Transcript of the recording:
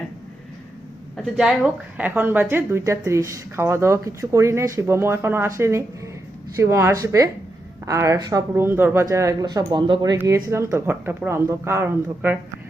আচ্ছা যাই হোক, এখন বাজে 2:30। খাওয়া দাওয়া কিছু করিনি, শিবমও এখনও আসেনি, শিবম আসবে। আর সব রুম দরওয়াজা এগুলো সব বন্ধ করে গিয়েছিলাম, তো ঘরটা পুরো অন্ধকার অন্ধকার।